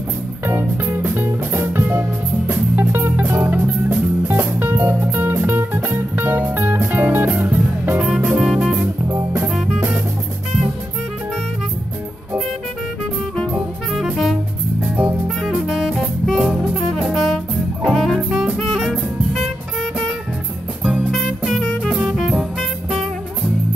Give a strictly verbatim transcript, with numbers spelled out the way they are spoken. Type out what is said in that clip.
(no speech)